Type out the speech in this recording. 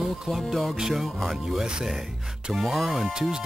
Club Dog Show on USA. Tomorrow and Tuesday.